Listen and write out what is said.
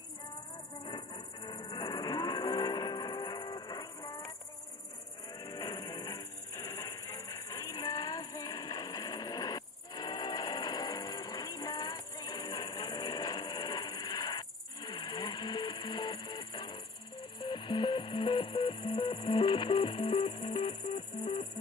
(no speech)